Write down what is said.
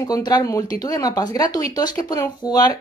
Encontrar multitud de mapas gratuitos que pueden jugar.